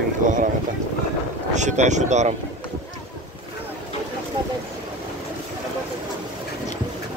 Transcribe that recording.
Килограмм это считаешь ударом.